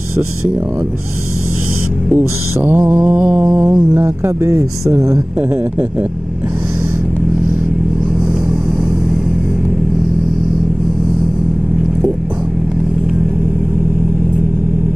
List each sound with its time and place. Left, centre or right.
2.1 s music: right
3.1 s music: right
3.6 s speech: right
4.9 s speech: right